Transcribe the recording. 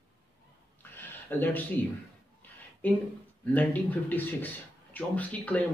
Let's see. In 1956, Chomsky claimed